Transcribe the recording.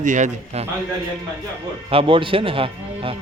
હાજી, હા. માલધારી હનુમાન છે બોર્ડ. હા, બોર્ડ છે ને, હા.